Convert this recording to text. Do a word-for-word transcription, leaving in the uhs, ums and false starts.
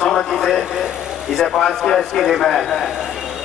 सम्मति से इसे पास किया, इसके लिए मैं।